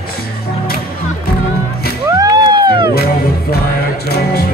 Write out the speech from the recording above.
Well, the viaduct.